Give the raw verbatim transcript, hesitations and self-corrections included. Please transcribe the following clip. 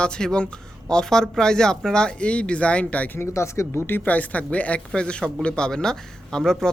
আছে এবং অফার প্রাইজে আপনারা এই ডিজাইনটা, এখানে কিন্তু আজকে দুটি প্রাইস থাকবে, এক প্রাইজে সবগুলো পাবেন না। আমরা।